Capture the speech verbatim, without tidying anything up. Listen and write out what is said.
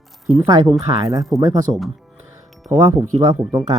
หินไฟผมขายนะ ผมไม่ผสม เพราะว่าผมคิดว่าผมต้องการ